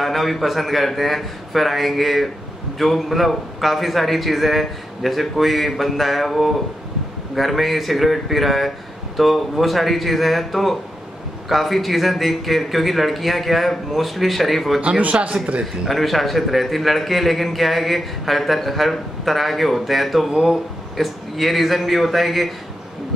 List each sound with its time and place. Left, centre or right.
0.0 s a man's voice: centre
14.8 s speech: right
15.9 s a man's voice: centre